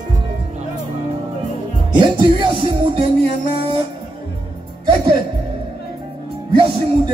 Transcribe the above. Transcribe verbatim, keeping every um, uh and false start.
Yɛnti wiase mu de nneɛma keke wiase mu de.